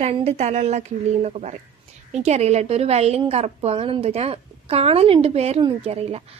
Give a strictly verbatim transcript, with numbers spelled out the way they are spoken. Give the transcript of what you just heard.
രണ്ട് തലയുള്ള കിളി എന്നൊക്കെ പറയും. എനിക്കറിയില്ല കേട്ടോ, ഒരു വെള്ളയും കറുപ്പും അങ്ങനെ എന്തോ ഞാൻ കാണലുണ്ട്, പേരൊന്നും എനിക്കറിയില്ല.